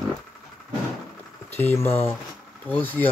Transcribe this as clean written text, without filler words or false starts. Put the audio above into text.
Thema Borussia.